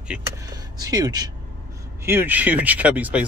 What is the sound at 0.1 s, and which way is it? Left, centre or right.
Speech, centre.